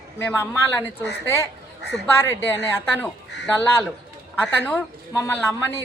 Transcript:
మేము అమ్మాలని చూస్తే సుబ్బారెడ్డి అనే అతను దల్లాలు, అతను మమ్మల్ని అమ్మని.